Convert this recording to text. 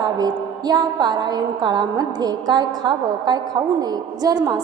या पारायण काळामध्ये काय खावं, काय खाऊ नये? जर.